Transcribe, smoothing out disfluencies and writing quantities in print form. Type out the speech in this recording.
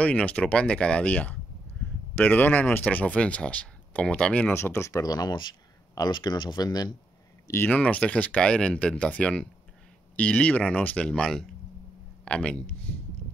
Hoy nuestro pan de cada día. Perdona nuestras ofensas, como también nosotros perdonamos a los que nos ofenden, y no nos dejes caer en tentación, y líbranos del mal. Amén.